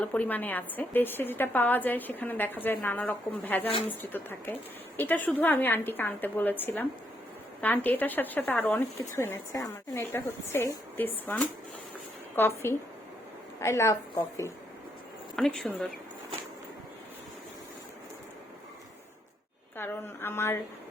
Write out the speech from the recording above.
পরিমাণে আছে। দেশে যেটা পাওয়া যায় সেখানে দেখা যায় নানা রকম ভেজাল মিশ্রিত থাকে। এটা শুধু আমি আন্টিকে আনতে বলেছিলাম, আন্টি এটার সাথে সাথে আরো অনেক কিছু এনেছে আমার। এটা হচ্ছে this one, coffee. I love coffee, অনেক সুন্দর। কারণ আমার